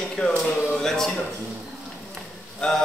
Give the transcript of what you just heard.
Latine.